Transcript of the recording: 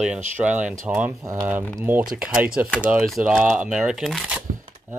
In Australian time, more to cater for those that are American.